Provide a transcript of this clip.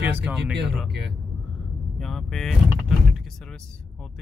काम नहीं कर रहा। यहाँ पे इंटरनेट की सर्विस होती।